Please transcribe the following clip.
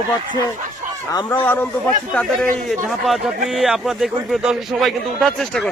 পাচ্ছে, আমরাও আনন্দ পাচ্ছি তাদের এই ঝাপাঝাপি। আপনারা দেখুন প্রিয় দর্শক, সবাই কিন্তু উঠার চেষ্টা করছে।